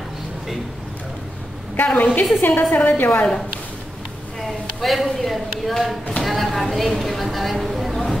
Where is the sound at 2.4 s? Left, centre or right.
Left.